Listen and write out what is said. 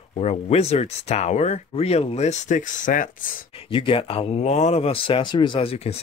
or a wizard's tower. Realistic sets. You get a lot of accessories, as you can see.